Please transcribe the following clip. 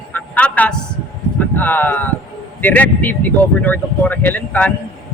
At atas at directive ni Governor Dr. Helen Tan.